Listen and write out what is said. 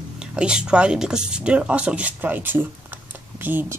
I just tried it because they're awesome. I just try to be.